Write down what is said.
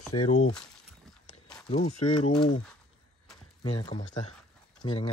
Lucero. Lucero. Miren cómo está. Miren.